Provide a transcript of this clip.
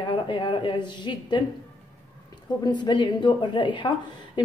رائعة رائعة جدا. وبالنسبة اللي عنده الرائحة.